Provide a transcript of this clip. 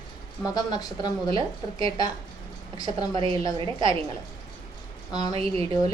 മകം നക്ഷത്രം മുതൽ തൃക്കേട്ട നക്ഷത്രം വരെയുള്ളവരുടെ കാര്യങ്ങൾ ആണ് ഈ വീഡിയോയിൽ.